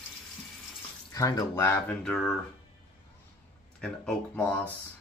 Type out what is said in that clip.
Kind of lavender and oak moss.